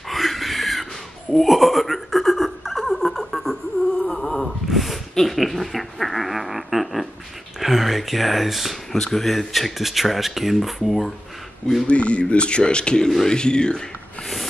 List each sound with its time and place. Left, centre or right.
0.1 s a sound: centre
7.6 s speech: centre
8.9 s speech: centre
11.9 s speech: left